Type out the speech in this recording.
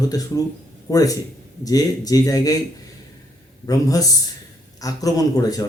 হতে শুরু করেছে যে যে জায়গায় ব্রহ্মস আক্রমণ করেছে।